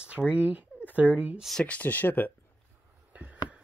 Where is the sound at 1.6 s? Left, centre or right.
Centre.